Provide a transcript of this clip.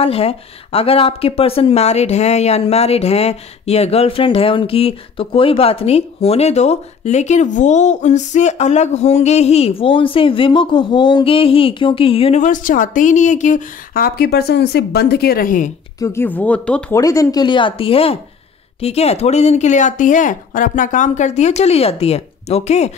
है। अगर आपके पर्सन मैरिड हैं या अनमैरिड हैं या गर्लफ्रेंड है उनकी, तो कोई बात नहीं, होने दो, लेकिन वो उनसे अलग होंगे ही, वो उनसे विमुख होंगे ही, क्योंकि यूनिवर्स चाहते ही नहीं है कि आपके पर्सन उनसे बंध के रहें, क्योंकि वो तो थोड़े दिन के लिए आती है, ठीक है, थोड़े दिन के लिए आती है और अपना काम करती है, चली जाती है, ओके।